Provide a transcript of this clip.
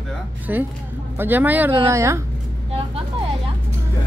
Sí. Pues ya es mayor de edad ya. Ya la canta de allá.